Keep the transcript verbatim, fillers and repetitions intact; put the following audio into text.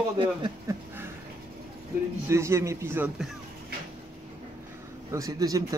De, de l'émission. Deuxième épisode. Donc c'est le deuxième.